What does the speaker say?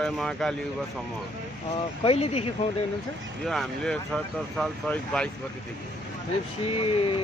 महाकाल युवा समूह। कहिलेदेखि खुवाउँदै हुनुहुन्छ? यो हामीले 76 साल चैत 22 गतेदेखि। भनेपछि।